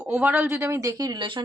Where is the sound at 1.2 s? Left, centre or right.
Right.